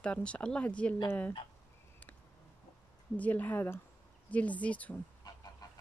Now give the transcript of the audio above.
الدار ان شاء الله ديال هذا ديال الزيتون.